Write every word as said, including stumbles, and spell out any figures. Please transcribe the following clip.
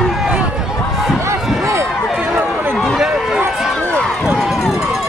That's quick. But Kayla gonna do that. That's quick.